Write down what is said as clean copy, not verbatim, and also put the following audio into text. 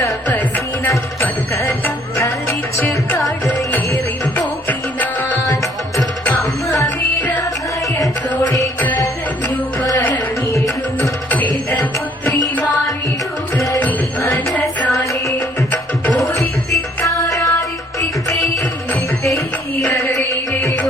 തപസിനാൽ മക്കത ധരിച്ച് കാടയേറി പോകിനാൽ. അമ്മ ഭയത്തോടെ കരഞ്ഞു പറഞ്ഞിടുന്നു, വേദപുത്രി മാറിടുക നീ മനസാലേ. ഓരിത്തിത്താരാരിത്തിത്തേ.